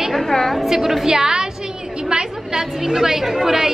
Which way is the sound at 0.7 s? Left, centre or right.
Centre.